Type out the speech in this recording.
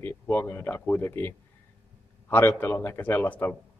Huomioidaan kuitenkin. Harjoittelu on ehkä sellaista.